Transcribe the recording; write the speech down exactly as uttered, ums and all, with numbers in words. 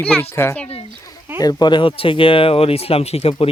পরীক্ষা, এরপরে হচ্ছে গিয়ে ওর ইসলাম শিক্ষা পরীক্ষা।